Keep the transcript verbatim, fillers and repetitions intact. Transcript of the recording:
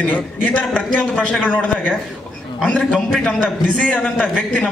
ಈ ತರ ಪ್ರತಿಯೊಂದು ಪ್ರಶ್ನೆಗಳು ನೋಡಿದಾಗ ಅಂದ್ರೆ ಕಂಪ್ಲೀಟ್ ಅಂತ ಬ್ಯುಸಿ ಆದಂತ ವ್ಯಕ್ತಿ.